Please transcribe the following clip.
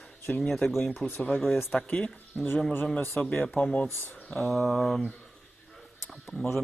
Czyli nie tego impulsowego, jest taki, że możemy sobie pomóc.